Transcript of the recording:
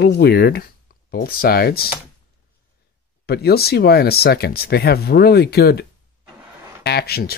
Weird, both sides, but you'll see why in a second. They have really good action to